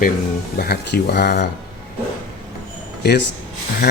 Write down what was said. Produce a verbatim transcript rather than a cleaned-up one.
เป็นรหัส คิว อาร์ S.